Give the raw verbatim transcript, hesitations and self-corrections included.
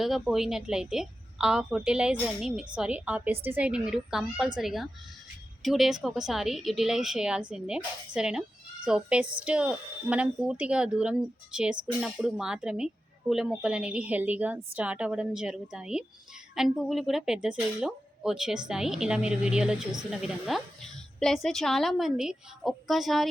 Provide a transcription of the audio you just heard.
తగ్గకపోయినట్లయితే ఆ ఫర్టిలైజర్ని, సారీ, ఆ పెస్టిసైడ్ని మీరు కంపల్సరీగా టూ డేస్కి ఒకసారి యూటిలైజ్ చేయాల్సిందే, సరేనా? సో పెస్ట్ మనం పూర్తిగా దూరం చేసుకున్నప్పుడు మాత్రమే పూల మొక్కలు అనేవి హెల్తీగా స్టార్ట్ అవ్వడం జరుగుతాయి. అండ్ పువ్వులు కూడా పెద్ద సైజులో వచ్చేస్తాయి, ఇలా మీరు వీడియోలో చూస్తున్న విధంగా. ప్లస్ చాలామంది ఒక్కసారి.